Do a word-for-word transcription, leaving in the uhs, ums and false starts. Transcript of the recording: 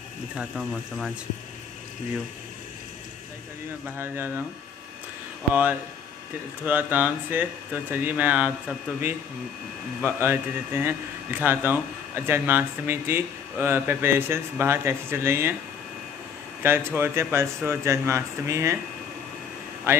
दिखाता हूँ मौसम आज व्यू। अभी मैं बाहर जा रहा हूँ और थोड़ा काम से, तो चलिए मैं आप सब तो भी देते हैं, दिखाता हूँ जन्माष्टमी की प्रिपरेशंस बाहर कैसी चल रही हैं। कल छोड़ते परसों जन्माष्टमी है।